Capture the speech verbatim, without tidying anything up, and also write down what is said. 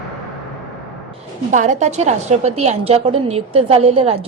भारताचे राष्ट्रपती यांच्याकडून नियुक्त झालेले राज्य.